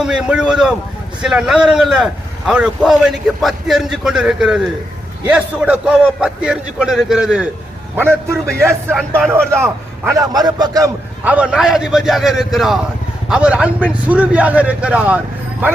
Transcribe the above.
பூமி முழுவதும் சில நகரங்கள்ல அவருடைய கோபம் இன்னைக்கு பத்தி எரிஞ்சு கொண்டிருக்கிறது. இயேசுவோட கோபம் பத்தி எரிஞ்சு கொண்டிருக்கிறது. மன திரும்ப இயேசு அன்பானவர் தான். ஆனா மறுபக்கம் அவர் நியாயாதிபதியாக இருக்கிறார். அவர் அன்பின் சுரூபியாக இருக்கிறார்.